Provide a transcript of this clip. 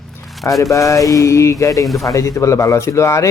আরে ভাই, এই গাড়িটা কিন্তু ফাটাই দিতে পারলে ভালো ছিল। আরে।